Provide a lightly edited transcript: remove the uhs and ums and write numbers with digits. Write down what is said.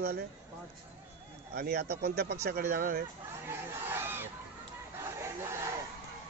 आले आणि आता कोणत्या पक्षाकडे जाणार आहेत?